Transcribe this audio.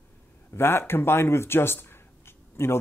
That combined with just, you know,